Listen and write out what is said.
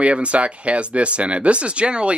We have in stock has this in it. This is generally